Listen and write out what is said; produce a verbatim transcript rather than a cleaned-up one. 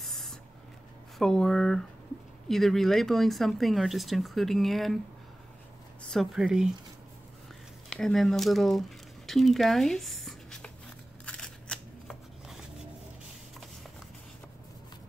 For either relabeling something or just including in. So pretty. And then the little teeny guys.